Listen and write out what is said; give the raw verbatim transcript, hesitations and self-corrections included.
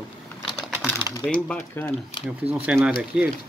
Bem bacana. Eu fiz um cenário aqui.